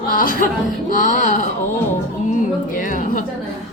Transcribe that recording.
아, 예.